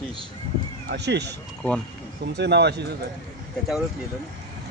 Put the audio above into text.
आशिष. कोण? तुमचे नाव आशिषच आहे. त्याच्यावरच लिहिलं ना.